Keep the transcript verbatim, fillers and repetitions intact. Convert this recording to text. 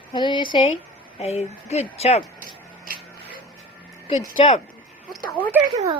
What do you say? Ay, good job. Good job.